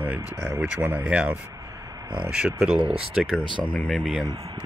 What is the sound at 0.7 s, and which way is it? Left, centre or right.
Speech, right.